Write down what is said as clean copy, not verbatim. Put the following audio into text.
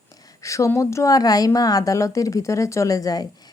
সমুদ্র আর রাইমা আদালতের ভিতরে চলে যায়।